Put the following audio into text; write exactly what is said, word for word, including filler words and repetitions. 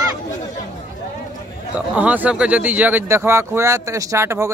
तऽ अहाँ सबके यदि यज्ञ देखबाक हुए तऽ स्टार्ट भऽ।